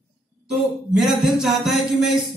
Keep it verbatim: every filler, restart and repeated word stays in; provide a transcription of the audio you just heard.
तो मेरा दिल चाहता है कि मैं इस।